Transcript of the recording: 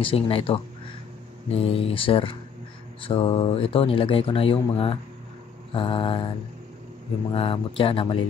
Singsing na ito ni Sir. So ito, nilagay ko na yung mga mutya na maliliit.